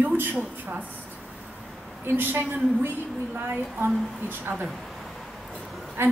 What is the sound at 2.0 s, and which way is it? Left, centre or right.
Speech, right.